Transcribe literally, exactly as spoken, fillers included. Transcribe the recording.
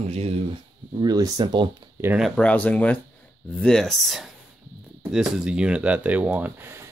To do really simple internet browsing with. This, this is the unit that they want.